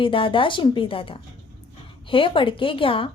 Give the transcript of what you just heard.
दादा शिंपी दादा, हे फडके घ्या.